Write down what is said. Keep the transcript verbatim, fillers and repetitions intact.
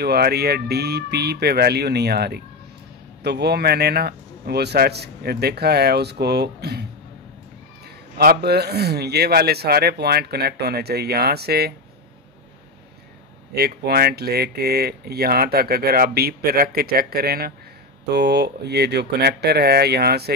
आ रही है, D P पे वैल्यू नहीं आ रही। तो वो मैंने ना वो सर्च देखा है उसको। अब ये वाले सारे पॉइंट कनेक्ट होने चाहिए। यहाँ से एक पॉइंट लेके यहाँ तक अगर आप बीप पे रख के चेक करें ना, तो ये जो कनेक्टर है यहाँ से।